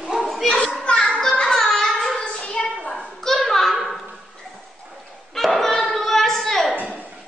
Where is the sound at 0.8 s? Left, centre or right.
Left.